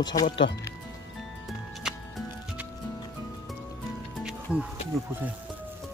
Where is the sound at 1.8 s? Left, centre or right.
Centre.